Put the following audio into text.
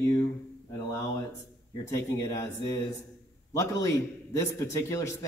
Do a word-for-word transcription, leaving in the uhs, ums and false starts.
You an allowance, you're taking it as is. Luckily, this particular space.